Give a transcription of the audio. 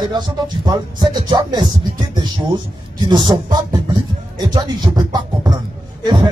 Révélation dont tu parles, c'est que tu as m'expliqué des choses qui ne sont pas bibliques et tu as dit je ne peux pas comprendre. Et